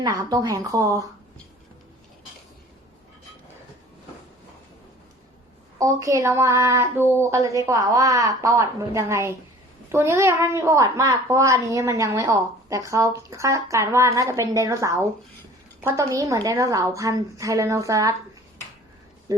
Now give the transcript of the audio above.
หนามตรงแผงคอ โอเคเรามาดูกันเลยดีกว่าว่าประวัติมันยังไง ตัวนี้ก็ยังไม่มีประวัติมากเพราะว่าอันนี้มันยังไม่ออก แต่เขาคาดการณ์ว่าน่าจะเป็นไดโนเสาร์ เพราะตัวนี้เหมือนไดโนเสาร์พันธุ์ไทแรนโนซอรัส